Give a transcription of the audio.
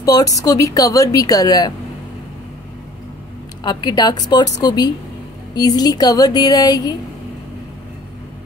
Spots को भी cover भी कर रहा है, आपके डार्क स्पॉट्स को भी इजीली कवर दे रहा है ये।